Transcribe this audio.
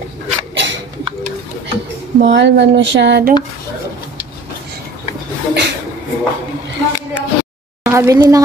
Mahal man masyado. Nakabili na.